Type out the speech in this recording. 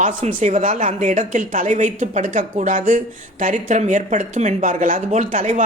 வாசம் செய்வதால் அந்த இடத்தில் தலை வைத்து படுக்கக்கூடாது, தரித்திரம் ஏற்படுத்தும் என்பார்கள். அதுபோல்.